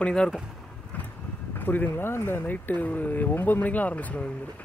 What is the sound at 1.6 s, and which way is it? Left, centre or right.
Speech, left.